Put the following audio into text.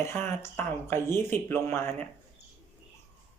ถ้าต่ำกว่า 20 ลงมาเนี่ย